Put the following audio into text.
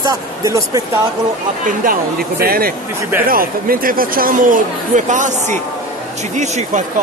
Dello spettacolo Up and Down, dico bene? Dici bene. Però mentre facciamo due passi ci dici qualcosa?